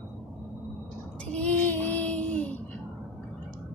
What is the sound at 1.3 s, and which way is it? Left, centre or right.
Child singing, left.